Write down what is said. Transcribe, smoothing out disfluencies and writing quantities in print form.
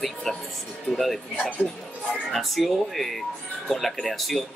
De infraestructura de punta a punta. Nació con la creación.